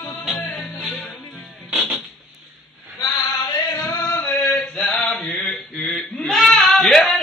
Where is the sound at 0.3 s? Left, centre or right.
Centre.